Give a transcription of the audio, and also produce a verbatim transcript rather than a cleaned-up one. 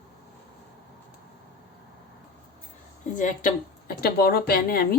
এই যে একটা একটা বড় প্যানে আমি।